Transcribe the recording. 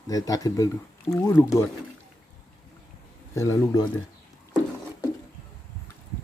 เดี๋ยวตักขึ้นเบิ่งดูอู้ลูกโดด เห็นแล้วลูกโดดเนี่ย